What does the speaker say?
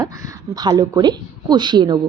ভালো করে কষিয়ে নেব।